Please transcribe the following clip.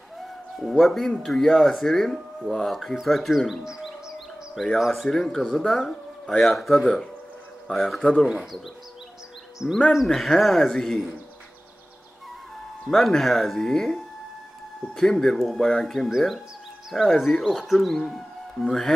Ve bintu Yasir'in vakifetün. Ve Yasir'in kızı da ayaktadır. Ayakta durmaktadır. Men hazihi? Men hazihi? Bu kimdir? Bu bayan kimdir? Hazi uhtul.